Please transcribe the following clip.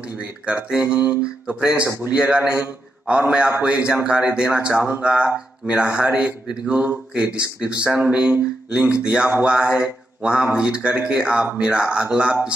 Motivate करते हैं। तो फ्रेंड्स भूलिएगा नहीं। और मैं आपको एक जानकारी देना चाहूँगा कि मेरा हर एक वीडियो के डिस्क्रिप्शन में लिंक दिया हुआ है, वहाँ विजिट करके आप मेरा अगला।